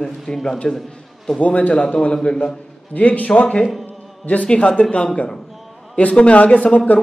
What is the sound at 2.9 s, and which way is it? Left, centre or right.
A man's voice, left.